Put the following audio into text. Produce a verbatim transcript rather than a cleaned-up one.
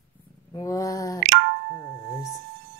What purrs?